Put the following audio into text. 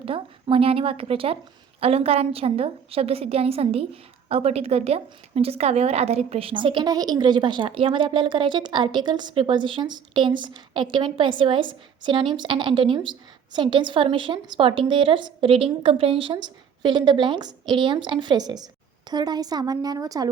म्हणी आणि वाक्प्रचार, अलंकार आणि छंद, शब्दसिद्धी आणि संधी, अपठित गद्य म्हणजेच काव्यावर आधारित प्रश्न. सेकंड आहे इंग्रजी भाषा. यामध्ये आपल्याला करायचे आहेत articles, prepositions, tense, active and passive voice, synonyms and antonyms, sentence formation, spotting the errors, reading comprehensions, fill in the blanks, idioms and phrases. Third आहे सामान्य ज्ञान व चालू.